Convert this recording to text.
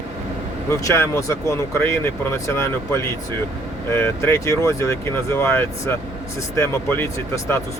Вивчаємо закон України про національну поліцію. Третій розділ, який називається "Система поліції та статус